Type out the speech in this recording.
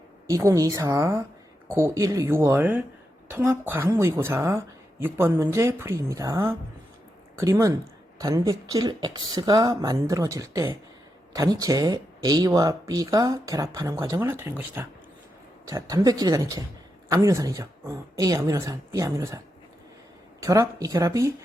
2024 고1 6월 통합과학모의고사 6번 문제 풀이입니다. 그림은 단백질 X가 만들어질 때 단위체 A와 B가 결합하는 과정을 나타낸 것이다. 자, 단백질의 단위체, 아미노산이죠. A 아미노산, B 아미노산. 결합, 이 결합이